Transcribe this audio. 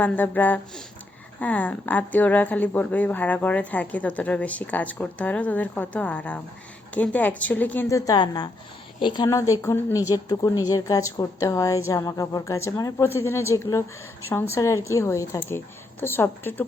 বান্ধবরা, হ্যাঁ, আত্মীয়রা খালি বলবে ভাড়া ঘরে থাকে, ততটা বেশি কাজ করতে হয় না, তোদের কত আরাম। কিন্তু অ্যাকচুয়ালি কিন্তু তা না। এখানেও দেখুন নিজেরটুকু নিজের কাজ করতে হয়, জামা কাপড় কাচা, মানে প্রতিদিনের যেগুলো সংসারে আর কি হয়ে থাকে, তো সবটুকু।